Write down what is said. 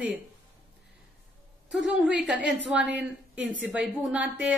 Thuthlung hlui kan en chuanin inchibai buk nan te.